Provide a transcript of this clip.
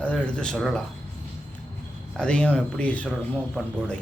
அதை எடுத்து சொல்லலாம். அதையும் எப்படி சொல்லணுமோ பண்போடு.